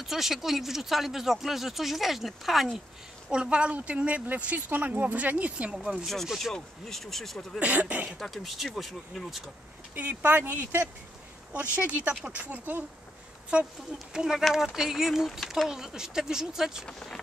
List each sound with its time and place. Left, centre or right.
0.0 s speech: centre
3.3 s speech: centre
6.2 s speech: centre
7.6 s speech: right
8.2 s speech: centre
9.9 s speech: right
13.5 s speech: right
13.9 s speech: centre
16.8 s speech: centre